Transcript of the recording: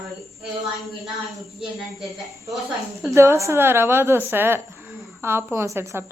ஏதோ வாங்கி, என்ன வாங்கி கொடுத்தீங்க என்னன்னு தெரியல. தோசை வாங்கி. தோசை தான், ரவா தோசை, ஆப்பம் சரி சாப்பிட்டு.